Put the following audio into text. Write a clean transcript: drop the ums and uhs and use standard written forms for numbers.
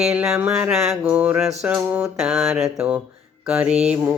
મારા ગોરસ ઉતારતો કરી.